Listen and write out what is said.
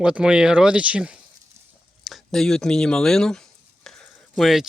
От мої родичі дають мені малину. Моя.